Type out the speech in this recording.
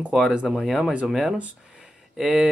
Horas da manhã, mais ou menos.